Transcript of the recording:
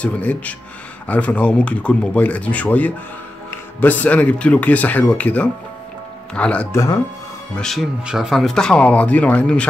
7 Edge. عارف ان هو ممكن يكون موبايل قديم شوية، بس أنا جبت له كيسه حلوة كده على قدها. ماشي، مش عارف هنفتحها مع بعضينا، مع اني مش.